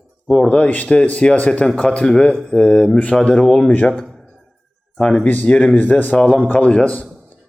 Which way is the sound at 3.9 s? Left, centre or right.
Centre.